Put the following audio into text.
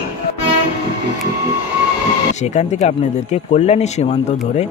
সেখান থেকে আপনাদেরকে কল্যাণী সীমান্ত ধরে